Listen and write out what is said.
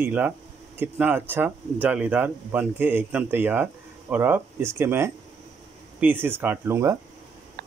चीला कितना अच्छा जालीदार बन के एकदम तैयार। और अब इसके मैं पीसेस काट लूँगा।